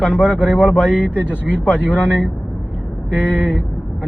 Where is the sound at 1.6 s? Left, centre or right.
Left.